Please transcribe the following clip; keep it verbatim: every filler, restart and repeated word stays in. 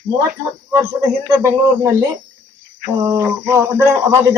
ಮೂವತ್ತು ವರ್ಷದ ಹಿಂದೆ ಬೆಂಗಳೂರಿನಲ್ಲಿ, ಅಂದ್ರೆ ಅವಾಗ.